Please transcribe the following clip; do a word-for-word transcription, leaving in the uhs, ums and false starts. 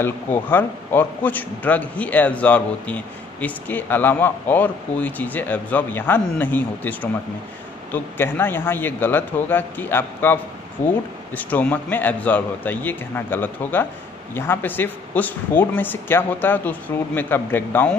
Alcohol और कुछ drug ही absorb होती हैं। इसके अलावा और कोई चीज़ें एब्जॉर्ब यहाँ नहीं होती स्टोमक में। तो कहना यहाँ ये गलत होगा कि आपका फूड स्टोमक में एब्जॉर्ब होता है, ये कहना गलत होगा। यहाँ पे सिर्फ उस फूड में से क्या होता है, तो उस फूड में का ब्रेकडाउन।